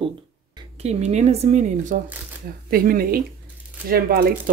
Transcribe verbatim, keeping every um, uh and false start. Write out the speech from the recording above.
Tudo. Aqui, meninas e meninos, ó. Já terminei, já embalei.